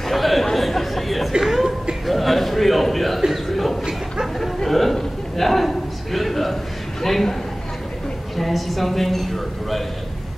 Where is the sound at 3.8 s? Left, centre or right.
Centre.